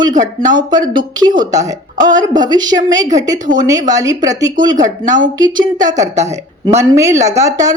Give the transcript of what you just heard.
घटनाओं पर दुखी होता है और भविष्य में घटित होने वाली प्रतिकूल घटनाओं की चिंता करता है। मन में लगातार।